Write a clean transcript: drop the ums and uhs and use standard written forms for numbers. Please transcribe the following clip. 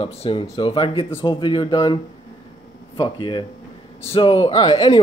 Up soon. So if I can get this whole video done, fuck yeah. So, alright, anyway.